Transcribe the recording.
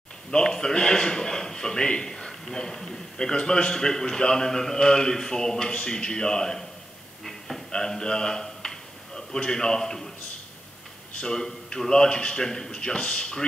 Not very visible for me, because most of it was done in an early form of CGI and put in afterwards. So to a large extent it was just screen.